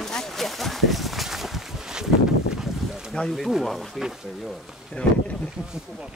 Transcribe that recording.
Äkkiä. Ja tuolla. Joo.